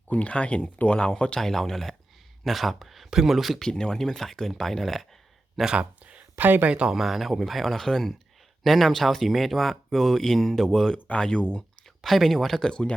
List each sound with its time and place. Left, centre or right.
0.1 s speech: left
1.4 s speech: centre
3.6 s speech: centre
6.0 s a sound: right
6.3 s speech: right
6.7 s speech: right
6.9 s speech: centre
10.9 s speech: left
12.0 s speech: centre
12.6 s speech: centre